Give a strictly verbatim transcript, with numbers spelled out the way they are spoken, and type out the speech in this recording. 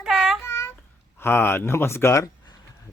हा, नमस्कार.